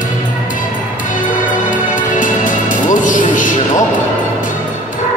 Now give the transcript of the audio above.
Лучший щенок.